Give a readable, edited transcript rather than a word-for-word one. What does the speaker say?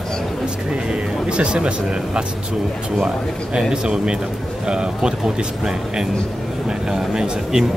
Basically, it's the same as the last two one, and this will made a portable display and made in.